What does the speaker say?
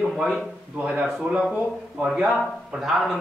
मई 2016 को, और यह प्रधानमंत्री।